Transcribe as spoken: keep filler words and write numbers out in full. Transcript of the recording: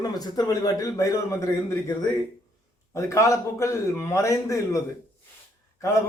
நம்ம சித்தர் வழிபாட்டில் பைரவர் மந்திரம் இருந்திருக்கிறது. அது காலப்போக்கில் மறைந்து உள்ளது. காலப்போக்கில்.